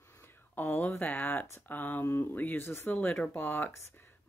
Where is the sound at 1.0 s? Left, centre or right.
Left.